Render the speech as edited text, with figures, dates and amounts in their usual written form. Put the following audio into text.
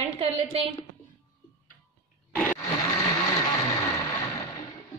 कर लेते हैं।